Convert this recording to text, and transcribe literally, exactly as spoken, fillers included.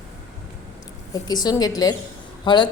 हे किसून घेतलेत. हळद.